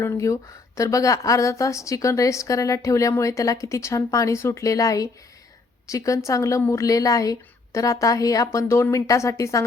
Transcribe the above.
घेऊ. तर बघा, अर्धा तास चिकन रेस्ट करायला ठेवल्यामुळे त्याला किती छान पाणी सुटलेलं आहे. चिकन चांगलं मुरलेलं आहे. तर आता हे आपण 2 मिनिटासाठी चांगलं.